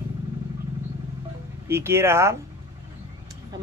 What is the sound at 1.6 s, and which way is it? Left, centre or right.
Speech, centre.